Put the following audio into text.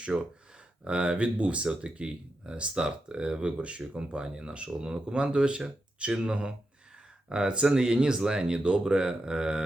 Що відбувся такий старт виборчої кампанії нашого головнокомандувача чинного. Це не є ні зле, ні добре.